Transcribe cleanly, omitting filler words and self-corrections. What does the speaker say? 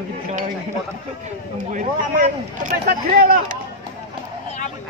Sampai.